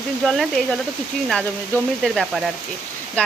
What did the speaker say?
দিন জল নেই, তো এই জলে তো কিছুই না, জমিদের ব্যাপার আর কি।